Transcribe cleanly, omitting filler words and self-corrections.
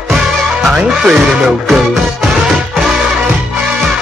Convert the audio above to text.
I ain't afraid of no ghosts.